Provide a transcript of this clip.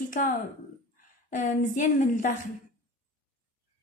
الكيكه مزيان من الداخل.